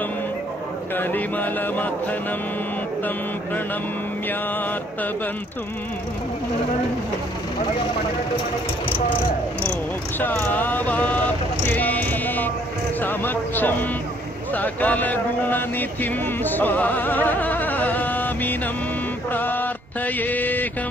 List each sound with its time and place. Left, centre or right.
0.9 s speech: left
10.5 s speech: left
19.3 s mantra: left